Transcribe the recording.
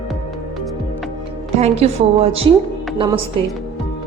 Thank you for watching. నమస్తే.